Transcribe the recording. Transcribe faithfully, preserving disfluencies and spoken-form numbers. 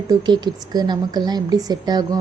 Two K கிட்ஸ்க்கு நமக்கெல்லாம் எப்படி set ஆகும்.